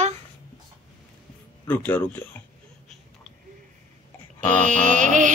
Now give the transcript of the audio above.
रुक जाओ रुक जाओ। हाँ हाँ।